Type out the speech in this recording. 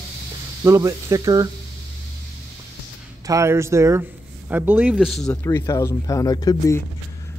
A little bit thicker tires there. I believe this is a 3,000 pound. I could be